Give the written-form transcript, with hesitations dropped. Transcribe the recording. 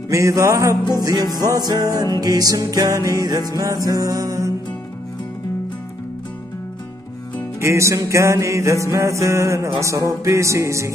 Mi d aɛebbuḍ yebḍa-ten, g isem kan i d atmaten. G isem kan i d atmaten, ɣas Rebbi si zik.